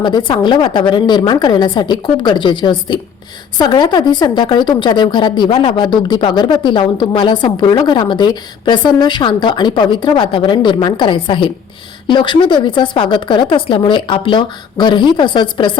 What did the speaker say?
मध्ये चांगलं वातावरण निर्माण करण्यासाठी खूप गरजेचे असते. सगळ्यात आधी संध्याकाळी तुमच्या देवघरात दिवा लावा, धूपदीप अगरबत्ती लावून तुम्हाला संपूर्ण घरामध्ये प्रसन्न, शांत आणि पवित्र वातावरण निर्माण करायचं आहे. लक्ष्मी देवीचं स्वागत करत असल्यामुळे आपलं घरही तसंच प्रसन्न.